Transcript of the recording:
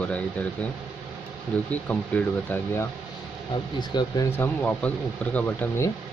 हो रहा है इधर पे, जो कि कंप्लीट बता दिया। अब इसका फ्रेंड्स हम वापस ऊपर का बटन ये।